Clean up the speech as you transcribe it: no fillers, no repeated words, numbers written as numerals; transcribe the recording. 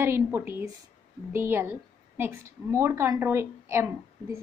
Input is DL. Next mode control M. This